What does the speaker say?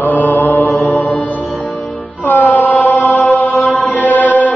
Panie.